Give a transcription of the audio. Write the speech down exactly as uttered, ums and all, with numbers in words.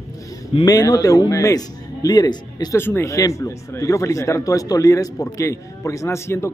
Menos de un mes. Líderes, esto es un ejemplo. Yo quiero felicitar a todos estos líderes. ¿Por qué? Porque están haciendo